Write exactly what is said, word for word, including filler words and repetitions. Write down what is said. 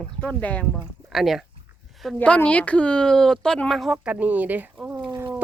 ต้นแดงบ่ อันเนี้ย ต้นยาง ต้นนี้คือต้นมะฮอกกานีเด้ โอ้